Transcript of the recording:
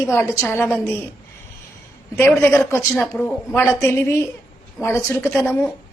వాళ్ళు చాలామంది దేవుడి దగ్గరకు వచ్చినప్పుడు వాళ్ళ తెలివి, వాళ్ళ చురుకుతనము.